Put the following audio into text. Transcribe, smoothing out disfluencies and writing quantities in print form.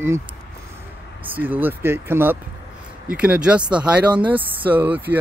See the lift gate come up. You can adjust the height on this, so if you